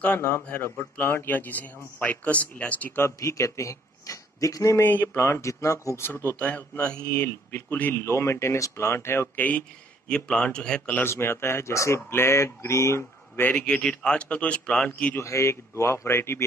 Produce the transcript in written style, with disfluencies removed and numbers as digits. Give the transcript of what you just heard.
का नाम है रबड़ प्लांट या जिसे हम फाइकस इलास्टिका भी कहते हैं। दिखने में ये प्लांट जितना खूबसूरत होता है उतना ही ये बिल्कुल ही low maintenance plant है। और कई ये प्लांट जो है कलर्स में आता है, जैसे black, green, variegated. आजकल तो इस प्लांट की जो है एक ड्वार्फ वैरायटी भी।